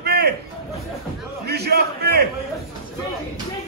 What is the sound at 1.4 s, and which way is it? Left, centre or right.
Speech, right.